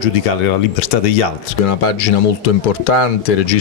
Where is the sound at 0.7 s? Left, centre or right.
Left.